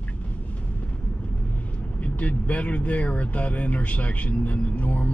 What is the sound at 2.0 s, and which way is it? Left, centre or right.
Speech, left.